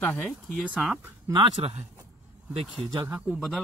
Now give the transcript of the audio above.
है कि ये सांप नाच रहा है। देखिए जगह को बदल।